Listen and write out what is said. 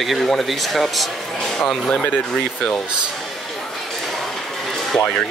They give you one of these cups, unlimited refills. While you're